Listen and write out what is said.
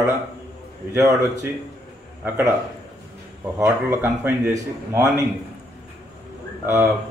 విజయవాడ వచ్చి అక్కడ ఒక హోటల్లో కన్ఫైన్ చేసి మార్నింగ్.